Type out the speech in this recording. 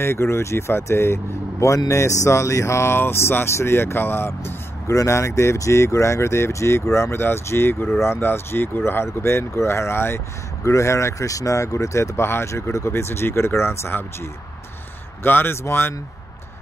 Guru Ji Fateh, Bonne Salihal Sashriya Kala, Guru Nanak Dev Ji, Guru Angad Dev Ji, Guru Amar Das Ji, Guru Ram Das Ji, Guru Har Gobind, Guru Har Rai, Guru Hare Krishna, Guru Tegh Bahadur, Guru Gobind Singh Ji, Guru Granth Sahib Ji. God is one.